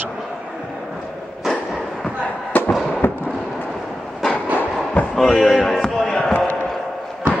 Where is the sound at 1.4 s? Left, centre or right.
Centre.